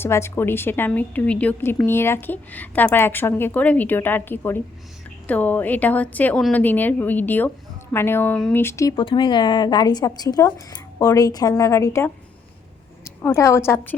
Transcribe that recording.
বাজ করি সেটা আমি একটু ভিডিও ক্লিপ নিয়ে রাখি, তারপর একসঙ্গে করে ভিডিওটা আর কি করি। তো এটা হচ্ছে অন্য দিনের ভিডিও। মানে ও মিষ্টি প্রথমে গাড়ি চাপছিল, ওর এই খেলনা গাড়িটা ওটা ও চাপছিল।